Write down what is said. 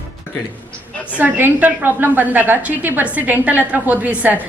ಕೇಳಿ. Sir, dental problem ಬಂದಾಗ ಚೀಟಿ ಬರ್ಸಿ ಡೆಂಟಲ್ ಹತ್ರ ಹೋದ್ವಿ ಸರ್.